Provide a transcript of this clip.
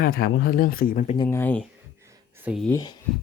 ถามว่าเรื่องสีมันเป็นยังไง สี